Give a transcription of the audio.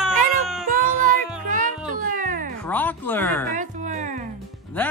And a full art Crocalor. Crocalor. And an Earthworm.